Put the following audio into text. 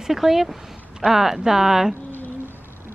Basically, the